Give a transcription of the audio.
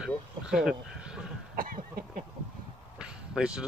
At least it